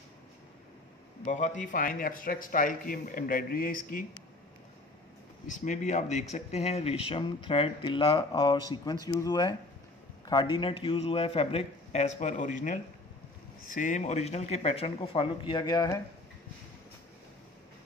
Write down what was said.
बहुत ही fine abstract style की embroidery है इसकी। इसमें भी आप देख सकते हैं रेशम, थ्रेड, तिल्ला और सीक्वेंस यूज़ हुआ है। खादी नेट यूज़ हुआ है fabric as per original, same original के पैटर्न को फॉलो किया गया है।